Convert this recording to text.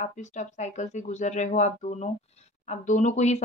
आप इस tough cycle से गुजर रहे हो, आप दोनों को ही।